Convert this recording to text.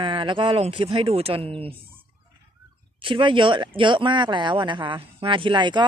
แล้วก็ลงคลิปให้ดูจน คิดว่าเยอะเยอะมากแล้วนะคะ มาทีไรก็